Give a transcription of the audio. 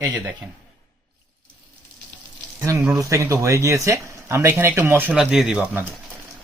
এই যে দেখেন, নুডলসটা কিন্তু হয়ে গিয়েছে। আমরা এখানে একটু মশলা দিয়ে দিব আপনাদের।